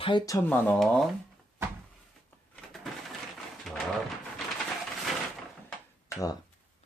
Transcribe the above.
8천만 원. 자.